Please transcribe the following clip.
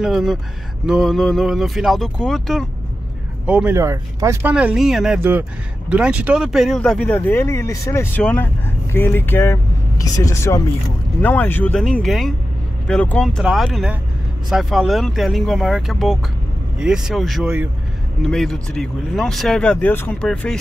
No final do culto, ou melhor, faz panelinha, né? Durante todo o período da vida dele, ele seleciona quem ele quer que seja seu amigo. Não ajuda ninguém, pelo contrário, né? Sai falando, tem a língua maior que a boca. Esse é o joio no meio do trigo. Ele não serve a Deus com perfeição.